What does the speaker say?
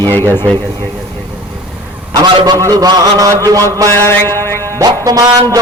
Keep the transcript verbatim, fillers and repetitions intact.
নিয়ে গেছে। আমার বন্ধুগণ, যুবক ভাইরা, বর্তমান।